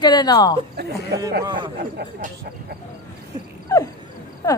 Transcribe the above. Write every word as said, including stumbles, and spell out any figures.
करे ना।